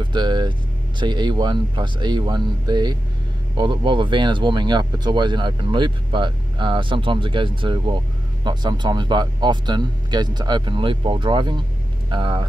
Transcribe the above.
With the TE1 plus E1 there, while the van is warming up, it's always in open loop, but sometimes it goes into, well, not sometimes, but often it goes into open loop while driving.